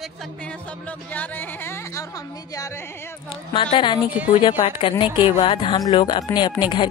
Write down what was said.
देख सकते हैं सब लोग जा रहे हैं और हम भी जा रहे हैं। माता रानी की पूजा पाठ करने के बाद हम लोग अपने अपने घर।